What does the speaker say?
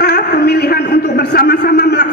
Pemilihan untuk bersama-sama melaksanakan.